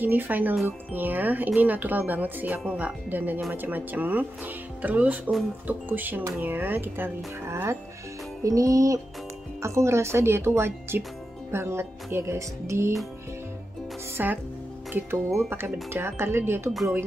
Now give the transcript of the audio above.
Ini final looknya, ini natural banget sih, aku nggak dandannya macem-macem. Terus untuk cushionnya kita lihat, ini aku ngerasa dia tuh wajib banget ya guys di set gitu pakai bedak, karena dia tuh glowing.